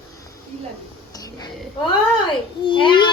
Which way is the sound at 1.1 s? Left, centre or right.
Centre.